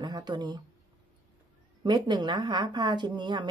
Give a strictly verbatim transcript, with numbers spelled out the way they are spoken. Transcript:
นะคะ ตัวนี้ เมตรหนึ่งนะคะ ผ้าชิ้นนี้